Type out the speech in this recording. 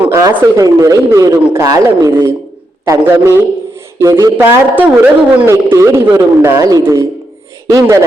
ஆசைகள் நிறைவேறும் காலம் இது. தங்கமே, எதிர்பார்த்த உறவு உன்னை தேடி வரும் நாள் இது. இந்த